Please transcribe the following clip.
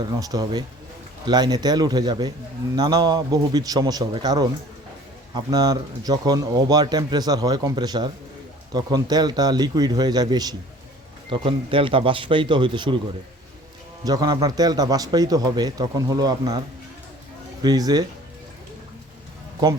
নষ্ট হবে, লাইনে তেল উঠে যাবে, নানা বহুবিধ সমস্যা হবে। কারণ আপনার যখন ওভার টেম্পারেচার হয় কম্প্রেসার, তখন তেলটা লিকুইড হয়ে যায় বেশি, তখন তেলটা বাষ্পায়িত হইতে শুরু করে। যখন আপনার তেলটা বাষ্পায়িত হবে তখন হলো আপনার ফ্রিজে কম।